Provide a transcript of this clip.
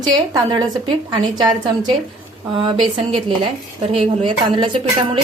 तांदळाचं पीठ आणि 4 चमचे बेसन घेतलेलं आहे, तर हे घालूया. तांदळाच्या पिठामुळे.